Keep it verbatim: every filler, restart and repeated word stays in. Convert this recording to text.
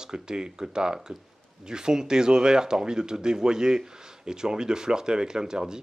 que, t'es, que, t'as, que du fond de tes ovaires, tu as envie de te dévoyer et tu as envie de flirter avec l'interdit.